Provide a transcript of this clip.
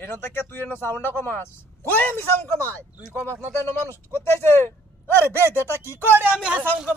N থেকে তুই N সাউন্ডটা কমাস। কই আমি সাউন্ড কমাই? তুই কমাস না তো এন মানুষ করতে আইছে। আরে বে দেটা কি করে আমি হ্যাঁ সাউন্ড।